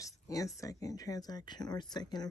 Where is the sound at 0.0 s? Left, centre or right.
Centre.